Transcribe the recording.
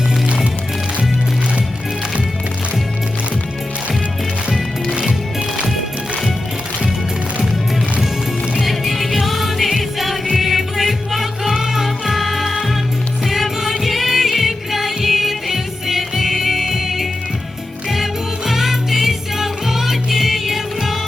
Мільйони загиблих в окопах, це моєї країни сини. Де була ти сьогодні, Європа?